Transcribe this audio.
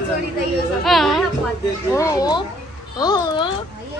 हो।